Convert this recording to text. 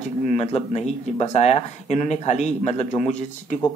मतलब नहीं बसाया, इन्होंने खाली मतलब जम्मू सिटी को।